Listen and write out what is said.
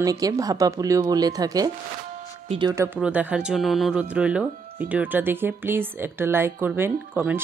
অনেকে ভাপা পুলিও বলে থাকে। ভিডিওটা পুরো দেখার জন্য অনুরোধ রইল। ভিডিওটা দেখে প্লিজ একটা লাইক করবেন, কমেন্ট।